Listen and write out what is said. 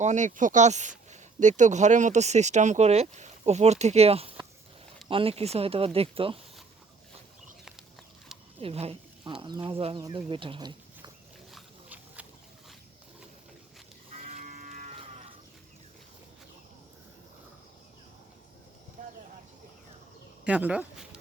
অনেক ফোকাস দেখতো, ঘরের মতো সিস্টেম করে উপর থেকে অনেক কিছু হয়তো বা দেখতো। এই ভাই, না যাওয়ার মধ্যে বেটার হয়। আমরা।